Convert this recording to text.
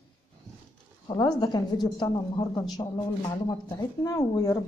خلاص ده كان الفيديو بتاعنا النهارده ان شاء الله والمعلومه بتاعتنا، ويا رب.